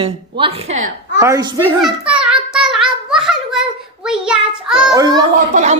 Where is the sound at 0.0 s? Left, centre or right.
Right.